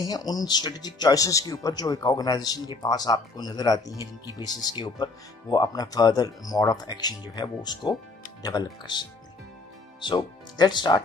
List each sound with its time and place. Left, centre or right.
0.0 s speech: centre